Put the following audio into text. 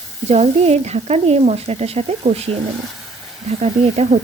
জল দিয়ে ঢাকা দিয়ে মশলাটার সাথে কষিয়ে নেব। ঢাকা দিয়ে এটা।